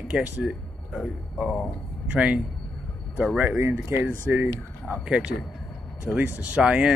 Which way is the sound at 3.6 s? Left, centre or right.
Right.